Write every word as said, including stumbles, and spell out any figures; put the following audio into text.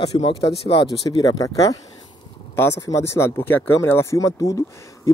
A filmar o que tá desse lado. Se você virar pra cá, passa a filmar desse lado, porque a câmera ela filma tudo e